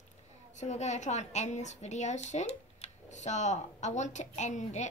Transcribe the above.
So we're going to try and end this video soon. So I want to end it.